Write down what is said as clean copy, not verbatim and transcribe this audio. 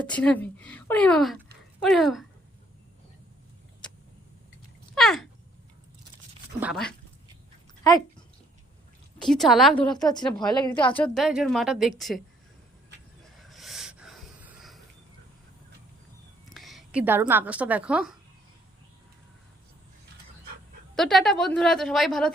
পারছি না আমি। ওরে বাবা, ওরে বাবা, বাবা, হ্যাঁ কি চালাক, ধরে রাখতে পারছি না, ভয় লাগে। যদি আচর দেয় যে ওর মাটা দেখছে। কি দারুণ আকাশটা দেখো। তো টাটা বন্ধুরা, তো সবাই ভালো।